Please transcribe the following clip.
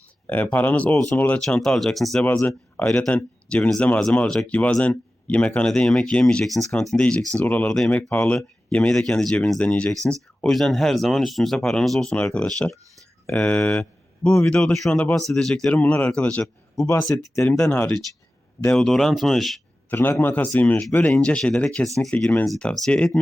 Paranız olsun, orada çanta alacaksınız. Size bazı ayrıca cebinizde malzeme alacak ki bazen yemekhanede yemek yemeyeceksiniz. Kantinde yiyeceksiniz. Oralarda yemek pahalı. Yemeği de kendi cebinizden yiyeceksiniz. O yüzden her zaman üstünüzde paranız olsun arkadaşlar. Bu videoda şu anda bahsedeceklerim bunlar arkadaşlar. Bu bahsettiklerimden hariç deodorantmış, tırnak makasıymış, böyle ince şeylere kesinlikle girmenizi tavsiye etmiyorum.